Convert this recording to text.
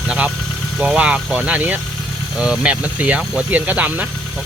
นะครับเพราะว่าก่อนหน้านี้ แมปมันเสียหัวเทียนก็ดำนะ